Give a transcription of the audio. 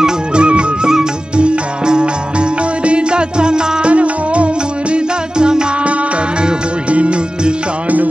वो होही नुकसान। मुर्दा समान हो, मुर्दा समान। तन होही नुकसान।